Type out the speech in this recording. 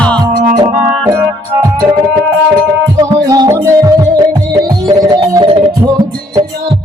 নয়নে নীরে।